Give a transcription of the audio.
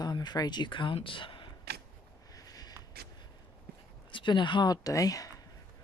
I'm afraid you can't. It's been a hard day.